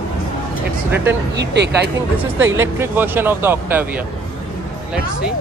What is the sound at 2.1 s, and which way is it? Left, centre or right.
Speech, centre.